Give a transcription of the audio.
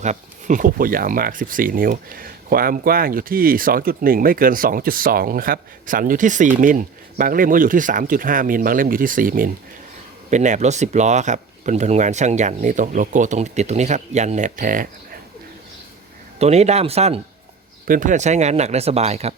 ครับโอ้โหยาวมาก 14 นิ้ว ความกว้างอยู่ที่ 2.1 ไม่เกิน 2.2 นะครับ สันอยู่ที่ 4 มิล บางเล่มก็อยู่ที่ 3.5 มิล บางเล่มอยู่ที่ 4 มิล เป็นแหนบรถ 10 ล้อครับ เป็นผลงานช่างยันนี่ตรงโลโก้ตรงติดตรงนี้ครับ ยันแหนบแท้ ตัวนี้ด้ามสั้น เพื่อนๆใช้งานหนักได้สบายครับ